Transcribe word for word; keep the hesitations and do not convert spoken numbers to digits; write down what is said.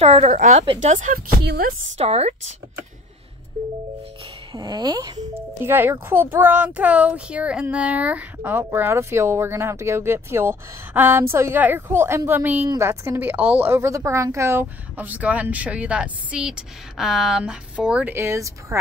Start her up. It does have keyless start. Okay. You got your cool Bronco here and there. Oh, we're out of fuel. We're gonna have to go get fuel. Um, so you got your cool embleming. That's gonna be all over the Bronco. I'll just go ahead and show you that seat. Um, Ford is proud.